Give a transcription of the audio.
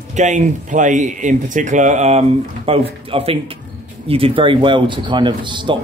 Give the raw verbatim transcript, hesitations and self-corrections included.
Gameplay in particular, um, both I think you did very well to kind of stop.